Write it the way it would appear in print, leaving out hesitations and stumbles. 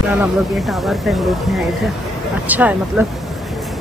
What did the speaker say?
हम लोग ये टावर पे देखने आए थे, अच्छा है मतलब।